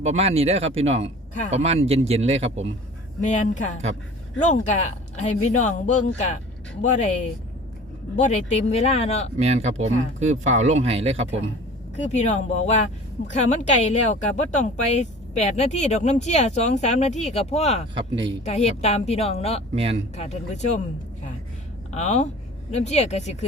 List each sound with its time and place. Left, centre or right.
0.0 s speech: right
3.2 s a woman's voice: left
8.1 s a woman's voice: left
9.4 s speech: right
11.9 s a woman's voice: left
17.9 s speech: right
18.4 s a woman's voice: left
19.7 s speech: right
20.1 s a woman's voice: left
21.9 s a woman's voice: left